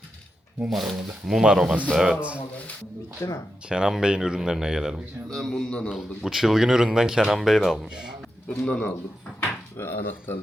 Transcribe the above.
Mum aromalı. Mum aroması, evet. Bitti mi? Kenan Bey'in ürünlerine gelelim. Ben bundan aldım. Bu çılgın üründen Kenan Bey de almış. Bundan aldım. Ve anahtar.